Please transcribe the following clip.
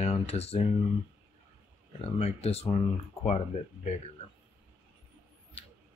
Down to zoom, and I make this one quite a bit bigger.